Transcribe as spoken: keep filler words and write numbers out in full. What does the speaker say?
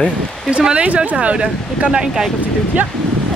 Je hoeft hem alleen zo te houden. Je kan daarin kijken of hij doet. Ja.